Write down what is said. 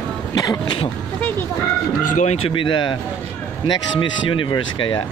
Kasi di ko Who's going to be the next Miss Universe kaya?